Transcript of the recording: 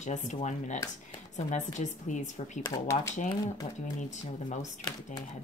Just 1 minute. So messages, please, for people watching. What do we need to know the most for the day ahead?